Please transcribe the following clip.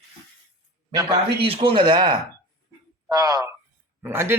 మేము కాఫీ తీసుకోం కదా. అంటే.